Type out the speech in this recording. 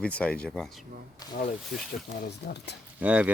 Wica idzie, patrz. No, ale pyszczek ma rozdarty. Nie wiem.